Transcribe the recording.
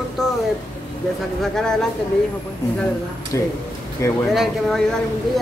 Todo de sacar adelante a mi hijo, pues, es la verdad. Sí, qué bueno. Él es el que me va a ayudar en un día.